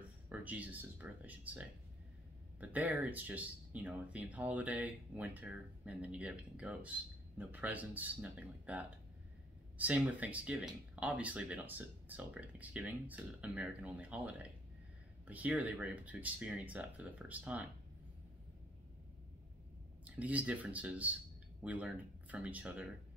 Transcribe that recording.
Or Jesus' birth, I should say. But there, it's just, a themed holiday, winter, and then you get everything goes. No presents, nothing like that. Same with Thanksgiving. Obviously, they don't celebrate Thanksgiving. It's an American-only holiday. But here, they were able to experience that for the first time. These differences we learned from each other.